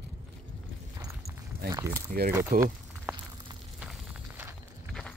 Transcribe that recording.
Thank you. You gotta go poo?